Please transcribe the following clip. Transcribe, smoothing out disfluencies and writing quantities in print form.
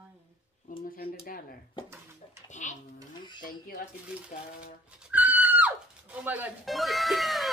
Almost $100. Thank you, Ate Bika. Oh my God.